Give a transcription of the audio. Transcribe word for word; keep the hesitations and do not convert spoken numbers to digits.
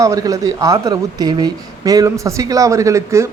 அவர்களது ஆதரவு தேவை. மேலும் சசிகலா அவர்களுக்கு.